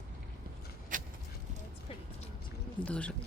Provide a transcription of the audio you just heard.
It's pretty cool too. Дуже.